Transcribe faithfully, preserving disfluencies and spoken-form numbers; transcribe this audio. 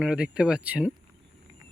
আপনারা দেখতে পাচ্ছেন।